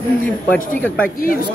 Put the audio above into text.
Почти как по-киевски.